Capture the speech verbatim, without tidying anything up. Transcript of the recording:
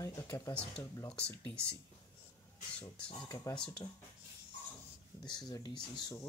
A capacitor blocks D C. So this is a capacitor, this is a D C source.